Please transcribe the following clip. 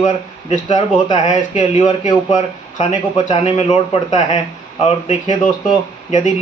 Liver disturb होता है, इसके लीवर के ऊपर खाने को पचाने में लोड पड़ता है। और देखिए दोस्तों, यदि